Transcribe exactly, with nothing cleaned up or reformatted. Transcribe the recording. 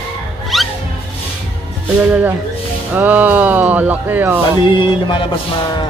Ala, ala, ala. Oh, laki oh. Bali, lumalabas na.